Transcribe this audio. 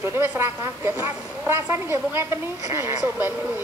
Bojone wis ra kaget. Rasane nggih mung ngeten iki somben kuwi.